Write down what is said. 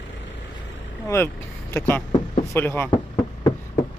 Але така фольга.